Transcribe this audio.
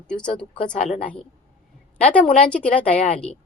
मृत्यूचं दुःख झालं नाही ना त्या मुलांची तिला दया आली.